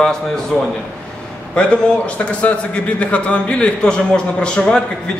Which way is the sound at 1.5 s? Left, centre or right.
Left.